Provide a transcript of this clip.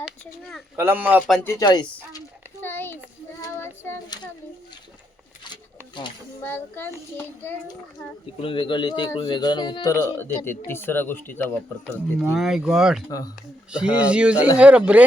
रचना. कलम 45. 40, 10 वर्षांखालील बालकांची दरमहा तिकडून वेगळं लिहिते, इकडून वेगळं आणि उत्तर देते. तिसऱ्या गोष्टीचा वापर करते ती. My God, she is using her brain.